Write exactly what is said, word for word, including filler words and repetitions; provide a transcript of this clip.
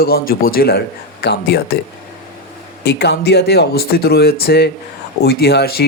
গঞ্জ উপজেলার কান্দিয়াতে। এই কান্দিয়াতে অবস্থিত রয়েছে ঐতিহাসিক।